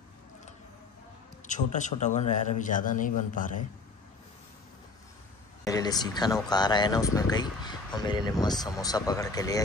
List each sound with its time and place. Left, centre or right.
1.5 s a man's voice: left
5.7 s speech: centre